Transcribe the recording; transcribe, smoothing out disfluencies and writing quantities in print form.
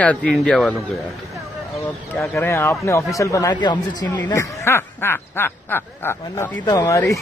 आती इंडिया वालों को यार। अब क्या करें, आपने ऑफिशियल बना के हमसे छीन ली ना, वरना थी तो हमारी।